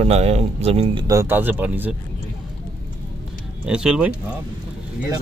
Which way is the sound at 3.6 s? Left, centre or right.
Centre.